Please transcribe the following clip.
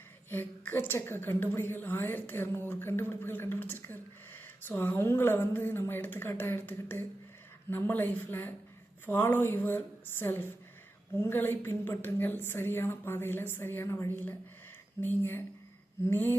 எக்கச்சக்க கண்டுபிடிகள், 1200 கண்டுபிடிப்புகள் கண்டுபிடிச்சிருக்காரு. ஸோ அவங்கள வந்து நம்ம எடுத்துக்காட்டாக எடுத்துக்கிட்டு நம்ம லைஃப்பில் follow your self, உங்களை பின்பற்றுங்கள் சரியான பாதையில், சரியான வழியில். நீங்கள்.